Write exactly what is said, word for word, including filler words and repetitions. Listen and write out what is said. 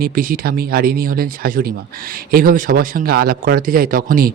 পিসি ঠামি আর ইনি হলেন শাশুড়ি মা। এইভাবে সবার সঙ্গে আলাপ করাতে যাই তখনই।